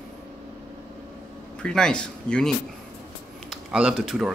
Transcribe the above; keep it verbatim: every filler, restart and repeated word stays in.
Pretty nice, unique. I love the two-door.